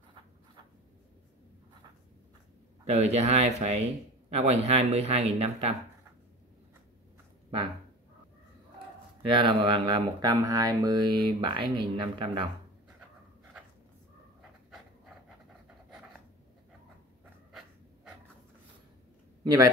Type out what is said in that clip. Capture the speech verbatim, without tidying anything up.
Trừ cho hai phẩy à quên hai mươi hai nghìn năm trăm bằng ra là bằng là một trăm hai mươi bảy nghìn năm trăm đồng. Như vậy.